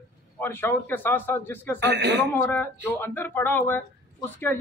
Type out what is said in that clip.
और शऊर के साथ साथ जिसके साथ जुल्म हो रहा है, जो अंदर पड़ा हुआ है, उसके।